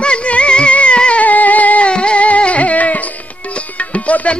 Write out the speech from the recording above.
ونجے۔ اوہدے۔